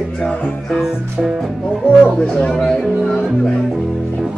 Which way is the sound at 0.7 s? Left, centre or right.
Centre.